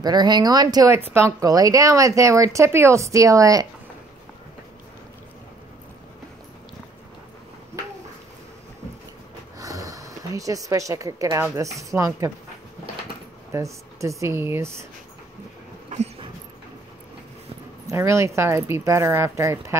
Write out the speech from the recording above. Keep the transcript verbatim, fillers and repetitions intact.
Better hang on to it, Spunk. Go lay down with it or Tippy will steal it. I just wish I could get out of this flunk of this disease. I really thought I'd be better after I passed.